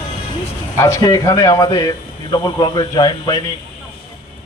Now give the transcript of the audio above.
আজকে এখানে আমাদের তৃণমূল কংগ্রেস জয়েন্ট বাহিনী।